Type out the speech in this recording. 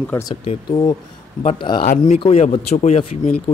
कर सकते हैं। तो बट आदमी को या बच्चों को या फीमेल को।